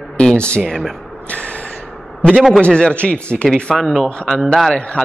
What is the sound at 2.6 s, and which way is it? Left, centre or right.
Speech, centre.